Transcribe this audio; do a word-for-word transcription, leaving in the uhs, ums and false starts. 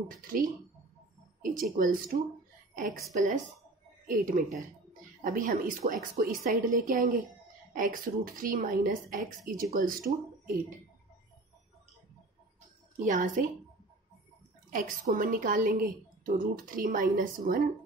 Root three is equals to x plus eight meter. अभी हम इसको x को इस साइड लेके आएंगे, x root three minus x is equals to eight. यहाँ से x common निकाल लेंगे तो root three minus one.